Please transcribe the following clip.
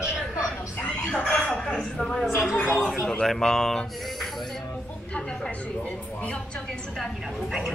ありがとうございます。 타격할 수 있는 위협적인 수단이라고.